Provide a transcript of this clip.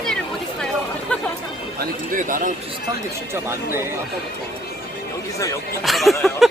못 있어요. 아니 근데 나랑 비슷한 게 진짜 많네 아까부터. 여기서 엮인 게 많아요.